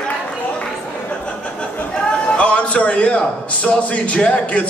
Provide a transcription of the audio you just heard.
Oh, I'm sorry, yeah. Saucy Jack gets